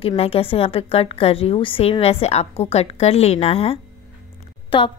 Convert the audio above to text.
कि मैं कैसे यहाँ पे कट कर रही हूँ, सेम वैसे आपको कट कर लेना है। तो आप।